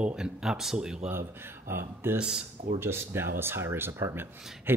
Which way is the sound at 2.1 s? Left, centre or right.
Centre.